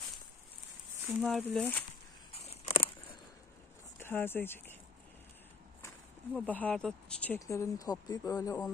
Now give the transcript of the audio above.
Bunlar bile tazecik. Ama baharda çiçeklerini toplayıp öyle.